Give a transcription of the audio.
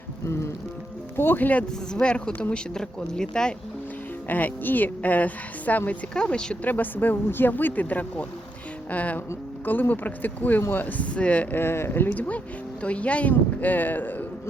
Погляд зверху, тому що дракон літає. І саме цікаве, що треба себе уявити дракон. Коли ми практикуємо з людьми, то я їм.